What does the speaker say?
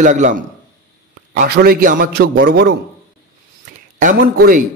লাগলাম, আসলে কি আমার চোখ বড় বড়? এমন করেই।